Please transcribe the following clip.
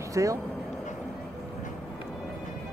Sale.